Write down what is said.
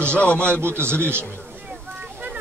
Держава має бути з грішми.